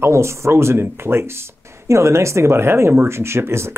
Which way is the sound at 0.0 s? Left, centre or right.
Right.